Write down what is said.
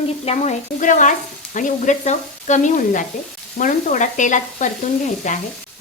घेतल्यामुळे उग्र वास आणि उग्र चव कमी होऊन जाते, म्हणून थोडा तेलात परतून घ्यायचा आहे.